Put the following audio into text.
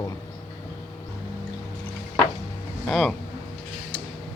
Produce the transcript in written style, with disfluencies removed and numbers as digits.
ผม อ้าว